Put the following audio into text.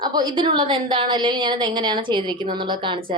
അപ്പോൾ ഇതിലുള്ളത് എന്താണ്, അല്ലെങ്കിൽ ഞാനത് എങ്ങനെയാണ് ചെയ്തിരിക്കുന്നത് എന്നുള്ളത് കാണിച്ചു.